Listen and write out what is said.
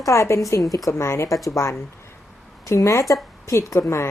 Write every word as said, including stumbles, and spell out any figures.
กลายเป็นสิ่งผิดกฎหมายในปัจจุบัน ถึงแม้จะผิดกฎหมาย